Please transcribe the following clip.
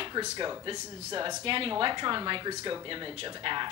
Microscope. This is a scanning electron microscope image of ash.